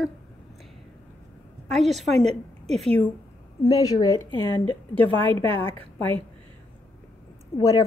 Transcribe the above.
I just find that if you measure it and divide back by whatever